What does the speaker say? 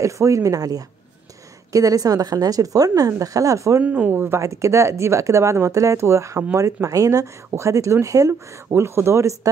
الفويل من عليها كده. لسه ما دخلناهاش الفرن، هندخلها الفرن. وبعد كده دي بقى كده بعد ما طلعت وحمرت معانا وخدت لون حلو والخضار.